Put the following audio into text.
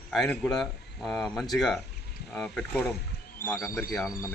ఆయనకు కూడా మంచిగా పెట్టుకోవడం మాకందరికీ ఆనందమే.